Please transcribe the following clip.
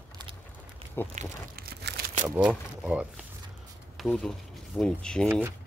Tá bom? Olha, tudo bonitinho.